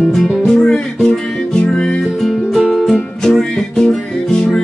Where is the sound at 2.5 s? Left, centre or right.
Centre.